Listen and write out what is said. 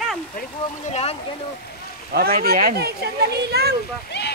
Paliguan mo na lang, dyan oh. Oh, pwede yan. Sandali lang.